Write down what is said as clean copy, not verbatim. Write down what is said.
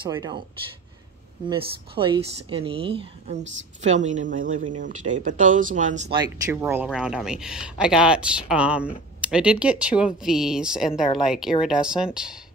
So I don't misplace any. I'm filming in my living room today, but those ones like to roll around on me. I did get two of these, and they're like iridescent.